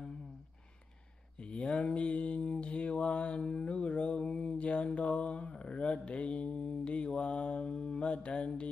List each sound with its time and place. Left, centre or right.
1.4 s mantra: left